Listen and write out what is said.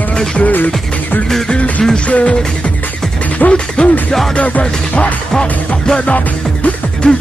Step, bring it into step. Down the rest, hop, hop, up and up.